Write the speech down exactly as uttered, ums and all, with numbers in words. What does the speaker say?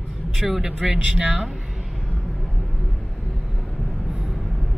Through the bridge now.